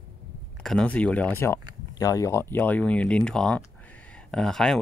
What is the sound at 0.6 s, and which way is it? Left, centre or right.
Speech, centre.